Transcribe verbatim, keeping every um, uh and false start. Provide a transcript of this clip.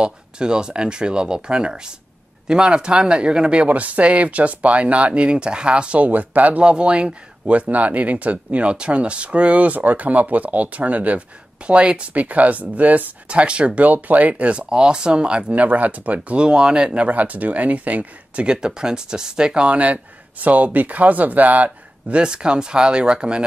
To those entry-level printers. The amount of time that you're gonna be able to save just by not needing to hassle with bed leveling, with not needing to, you know, turn the screws or come up with alternative plates, because this texture build plate is awesome. I've never had to put glue on it, never had to do anything to get the prints to stick on it. So because of that, this comes highly recommended.